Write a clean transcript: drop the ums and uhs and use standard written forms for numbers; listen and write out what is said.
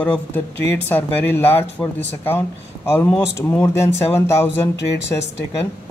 Of the trades are very large for this account, almost more than 7,000 trades has taken.